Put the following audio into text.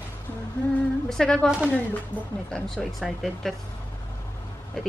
Basta gagawa ko ng lookbook nito. I'm so excited. Tapos,